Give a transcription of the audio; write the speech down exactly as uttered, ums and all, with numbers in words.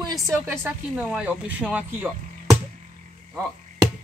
Conheceu o que é isso aqui não, aí, ó, o bichão aqui, ó. Ó.